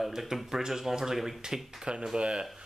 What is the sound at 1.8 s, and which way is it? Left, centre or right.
Speech, right.